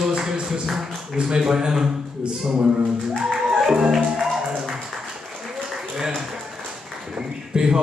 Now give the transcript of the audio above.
This goes to his hat. It was made by Emma, who is somewhere around here. Yeah. Behold.